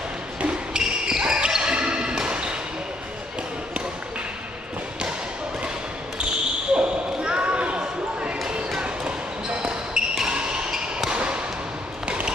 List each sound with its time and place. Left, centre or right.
0.7 s basketball bounce: centre
6.7 s basketball bounce: right
8.8 s basketball bounce: right
11.1 s a sound: right